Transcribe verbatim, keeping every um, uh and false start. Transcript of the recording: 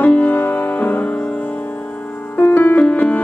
(no speech)